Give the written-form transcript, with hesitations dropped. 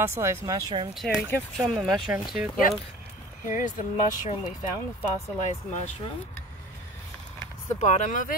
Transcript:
Fossilized mushroom too. You can show them the mushroom too, Clove. Yep. Here is the mushroom we found, the fossilized mushroom. It's the bottom of it.